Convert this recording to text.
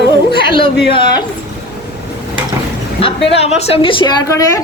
Hello viewers, আপনারা আমার সঙ্গে শেয়ার করে।